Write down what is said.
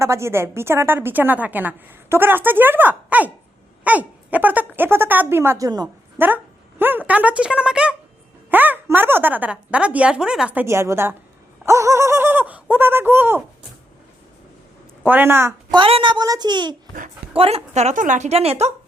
বাজিয়ে দেয়, বিছানাটার বিছানা থাকে না। তোকে রাস্তায় দিয়ে আসবো? এই এই, এরপর তো কাঁদবি মার জন্য। দাঁড়া, কান পাচ্ছিস কেন আমাকে? হ্যাঁ মারবো, দাঁড়া দাঁড়া দাঁড়া, দিয়ে আসবো রে, রাস্তায় দিয়ে আসবো, দাঁড়া। ও হো হো হো হো, ও বাবা গো, করে না, করে না বলেছি, করে না। দাঁড়া তো, লাঠিটা নে তো।